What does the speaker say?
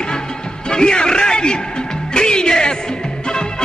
Не овраги и не лес.